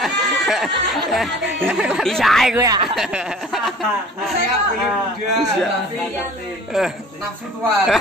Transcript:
Bisa ae gue ya. Usia boleh muda, tapi nafsu tua.